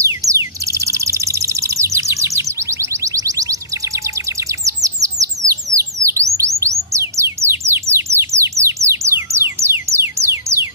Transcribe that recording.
(no speech)